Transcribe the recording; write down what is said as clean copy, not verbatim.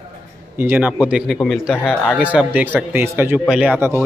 Engine आपको देखने को मिलता है। आगे से आप देख सकते हैं इसका जो पहले आता था वो।